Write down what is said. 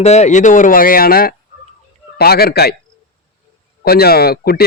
இது ஒரு வகையான பாகற்காய், கொஞ்சம் குட்டி.